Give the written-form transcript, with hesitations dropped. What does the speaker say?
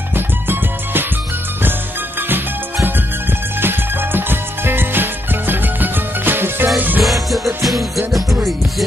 From stage one to the twos and the threes.